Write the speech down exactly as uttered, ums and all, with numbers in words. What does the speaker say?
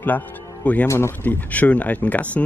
Lacht. Oh, hier haben wir noch die schönen alten Gassen.